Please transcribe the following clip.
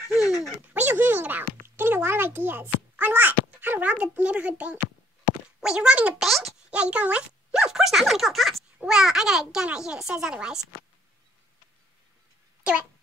What are you hmm-ing about? Getting a lot of ideas. On what? How to rob the neighborhood bank. Wait, you're robbing the bank? Yeah, you coming with? No, of course not. I'm going to call the cops. Well, I got a gun right here that says otherwise. Do it.